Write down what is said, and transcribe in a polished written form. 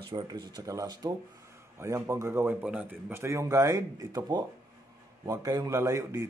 Swertres at saka Lasto. Ayan po ang gagawin po natin. Basta yung guide, ito po. Huwag kayong lalayo dito.